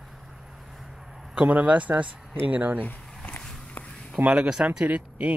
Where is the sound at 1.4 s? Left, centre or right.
Right.